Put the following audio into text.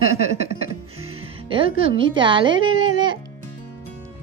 レオくん見て、あれれれれ。